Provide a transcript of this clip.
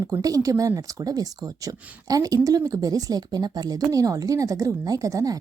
అనుకుంటే ఇంకేమైనా నట్స్ కూడా వేసుకోవచ్చు. అండ్ ఇందులో మీకు బెర్రీస్ లేకపోయినా పర్లేదు, నేను ఆల్రెడీ నా దగ్గర ఉన్నాయి కదా అని.